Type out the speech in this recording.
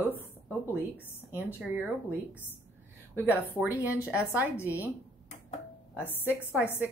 Both obliques, anterior obliques. We've got a 40-inch SID, a 6x6